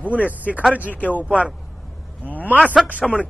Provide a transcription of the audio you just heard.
ने शिखर जी के ऊपर मासक श्रमण।